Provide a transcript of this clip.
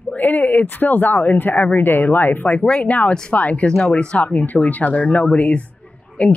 It spills out into everyday life. Like right now, it's fine because nobody's talking to each other. Nobody's